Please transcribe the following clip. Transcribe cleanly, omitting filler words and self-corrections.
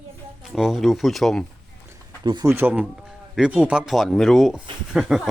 โอ้ดูผู้ชม ดูผู้ชม หรือผู้พักผ่อนไม่รู้